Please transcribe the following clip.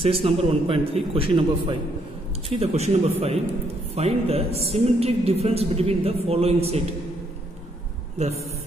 Exercise number 1.3, question number 5. See the question number 5. Find the symmetric difference between the following set. The